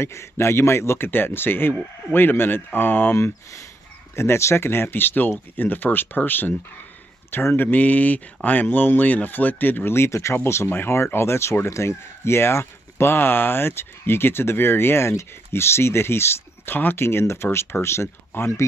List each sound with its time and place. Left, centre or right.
0.0 s speech: left
4.1 s speech: left